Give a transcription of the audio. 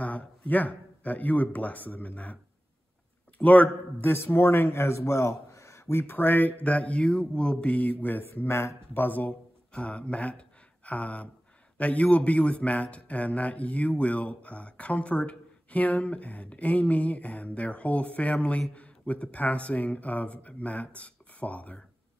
That you would bless them in that. Lord, this morning as well, we pray that you will be with Matt Buzzell, that you will be with Matt and that you will comfort him and Amy and their whole family with the passing of Matt's father.